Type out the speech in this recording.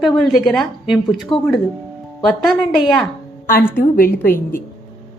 దగ్గర మేం పుచ్చుకోకూడదు, వత్తానండయ్యా అంటూ వెళ్ళిపోయింది.